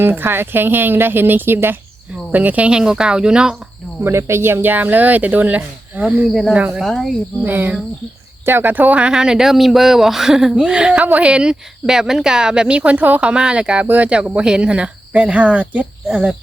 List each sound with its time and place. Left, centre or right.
0.0 s speech: right; by 3.6 s centre
4.0 s speech: right; by 6.8 s centre
6.8 s speech: centre
7.4 s speech: right